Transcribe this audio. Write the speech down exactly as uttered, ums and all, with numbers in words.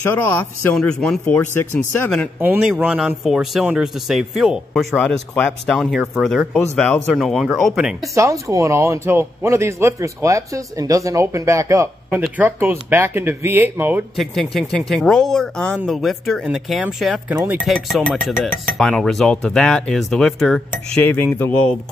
Shut off cylinders one, four, six, and seven and only run on four cylinders to save fuel. Push rod is collapsed down here further. Those valves are no longer opening. This sounds cool and all until one of these lifters collapses and doesn't open back up. When the truck goes back into V eight mode, tink, tink, tink, tink, tink. Roller on the lifter and the camshaft can only take so much of this. Final result of that is the lifter shaving the lobe.